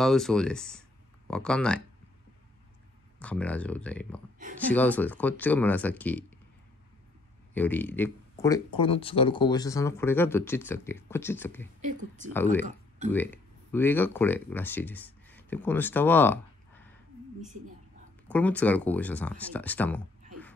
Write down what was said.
うそうです。わかんない。カメラ上で今。違うそうです。こっちが紫より。で、この津軽工房所さんのこれがどっちって言ったっけ？こっちって言ったっけ？え、こっち。あ、上。赤。上。上がこれらしいです。で、この下は、店にあるな。これも津軽工房所さん。下も。はい。